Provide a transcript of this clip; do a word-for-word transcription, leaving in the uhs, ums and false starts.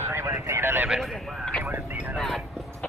ได้เลยเป็น